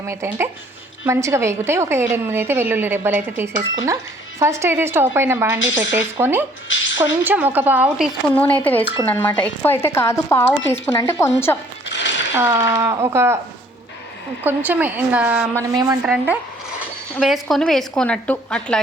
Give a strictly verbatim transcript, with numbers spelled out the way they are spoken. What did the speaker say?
ఏమైతే అంటే మంచిగా వేగుతాయి. ఒక ఏడెనిమిది అయితే వెల్లుల్లి రెబ్బలు అయితే తీసేసుకున్నా. ఫస్ట్ అయితే స్టవ్ పైన బాండి పెట్టేసుకొని కొంచెం ఒక పావు టీ స్పూన్ నూనె అయితే వేసుకున్నాను అనమాట. ఎక్కువ అయితే కాదు, పావు టీ స్పూన్ అంటే కొంచెం, ఒక కొంచెమే. ఇంకా మనం ఏమంటారంటే వేసుకొని వేసుకోనట్టు అట్లా.